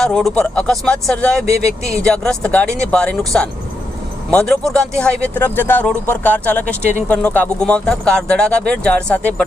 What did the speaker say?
Road ઉપર અકસ્માત સર્જાયો, બે વ્યક્તિ ઈજાગ્રસ્ત, ગાડીને ભારે નુકસાન. મંદ્રોપુર ગામથી હાઈવે તરફ જતા રોડ ઉપર કાર ચાલકે સ્ટીયરિંગ પરનો કાબુ ગુમાવતા કાર ધડાકાભેર ઝાડ સાથે.